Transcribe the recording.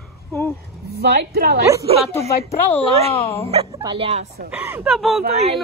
Vai pra lá, esse pato vai pra lá, ó, palhaça. Tá bom, tô indo.